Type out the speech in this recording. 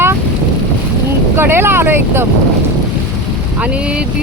कडेला आलो एकदम आणि.